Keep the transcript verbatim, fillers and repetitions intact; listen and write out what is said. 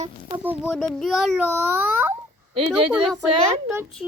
আপু বড় দিয়ালো। এই যে, এই যে দেখছেন।